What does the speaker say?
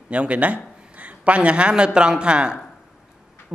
ញោមឃើញទេបញ្ហានៅត្រង់ថា។